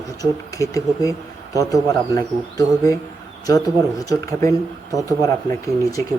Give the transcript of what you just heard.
হোঁচট খেতে হবে ততবার আপনাকে উঠতে হবে। যতবার হোঁচট খাবেন ততবার আপনাকে নিজেকে।